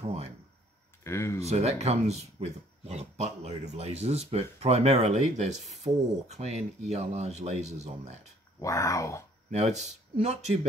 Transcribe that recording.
Prime. Ooh. So that comes with, well, a buttload of lasers, but primarily there's 4 Clan Iyalash lasers on that. Wow. Now, it's not too